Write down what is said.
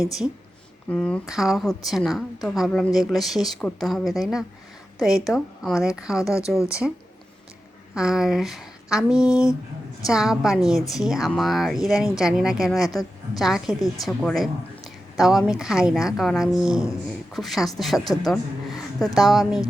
নিয়েছি, খাওয়া হচ্ছে না, তো ভাবলাম যে এগুলো শেষ করতে হবে, তাই না? তো এই তো আমাদের খাওয়া দাওয়া চলছে। আর আমি চা বানিয়েছি। আমার ইদানিং জানি না কেন এত চা খেতে ইচ্ছা করে, তাও আমি খাই না, কারণ আমি খুব স্বাস্থ্য সচেতন। তো তাও আমি।